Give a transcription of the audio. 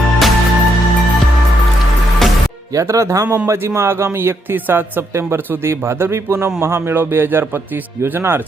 યાત્રાધામ અંબાજીમાં આગામી 1થી 7 સપ્ટેમ્બર સુધી ભાદરવી પૂનમ મહામેળો 2025 યોજનાર.